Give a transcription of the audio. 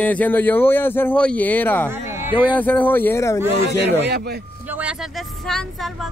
Diciendo, yo voy a ser joyera. Yo voy a ser joyera, venía diciendo. Yo voy a ser de San Salvador.